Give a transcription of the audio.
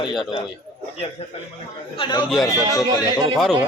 હોય 1146, થોડું સારું.